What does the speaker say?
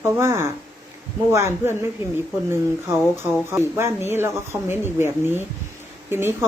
เพราะว่า เมื่อวานเพื่อนแม่พิมพ์อีกคนนึงเขาอีกบ้านนี้แล้วก็คอมเมนต์อีกแบบนี้ ทีนี้คอม